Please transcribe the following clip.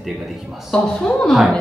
定ができます。あ、そうなんです。